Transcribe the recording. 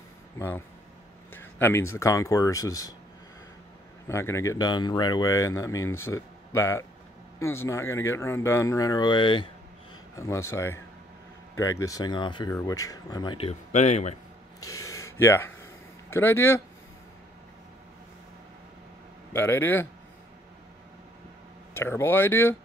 Well, that means the concourse is not going to get done right away, and that means that that is not going to get done right away unless I drag this thing off of here, which I might do. But anyway, yeah. Good idea? Bad idea? Terrible idea?